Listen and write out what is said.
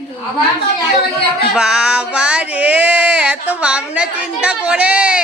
বাবা রে, এত ভাবনা চিন্তা করে।